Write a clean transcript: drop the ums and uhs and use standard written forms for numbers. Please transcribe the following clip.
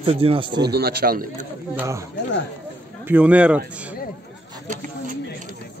Династия. Родоначалник. Да. Пионерът.